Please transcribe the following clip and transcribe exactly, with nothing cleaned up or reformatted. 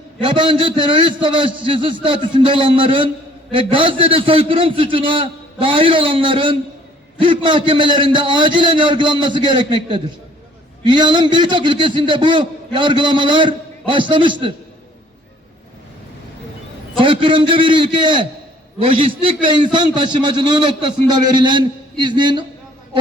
Yabancı terörist savaşçısı statüsünde olanların ve Gazze'de soykırım suçuna dahil olanların Türk mahkemelerinde acilen yargılanması gerekmektedir. Dünyanın birçok ülkesinde bu yargılamalar başlamıştır. Soykırımcı bir ülkeye lojistik ve insan taşımacılığı noktasında verilen iznin